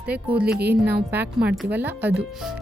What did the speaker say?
ಕೂದಲಿಗೆ ಏನು ನಾವು ಪ್ಯಾಕ್ ಮಾಡ್ತೀವಲ್ಲ ಅದು.